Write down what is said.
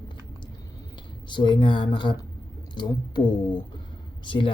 สวยงามนะครับ หลวงปู่ ศิลา